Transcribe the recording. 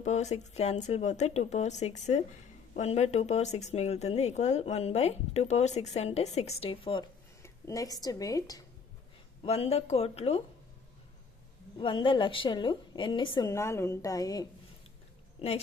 Power 6 cancel పోతే 2 power 6, 1 by 2 power 6 మిగులుతుంది. Equal 1 by 2 power 6 అంటే 64. నెక్స్ట్ బిట్, 100 కోట్లు 100 లక్షలు ఎన్ని సున్నాలు ఉంటాయి? నెక్స్ట్.